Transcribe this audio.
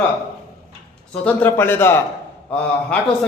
ಸ್ವತಂತ್ರ ಪಡೆದ ಆಟೋ.